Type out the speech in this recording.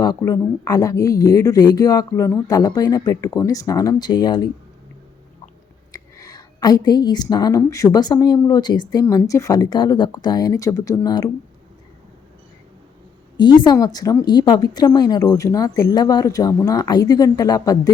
ఆకులను అలాగే 7 రేగి ఆకులను తలపైన పెట్టుకొని స్నానం చేయాలి. అయితే ఈ స్నానం శుభ సమయంలో చేస్తే మంచి ఫలితాలు దక్కుతాయని చెబుతున్నారు. ఈ సంవత్సరం ఈ పవిత్రమైన రోజున తెల్లవారుజామున 5:18.